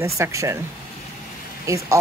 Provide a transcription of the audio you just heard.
This section is